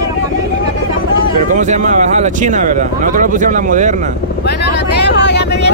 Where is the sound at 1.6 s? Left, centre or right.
Centre.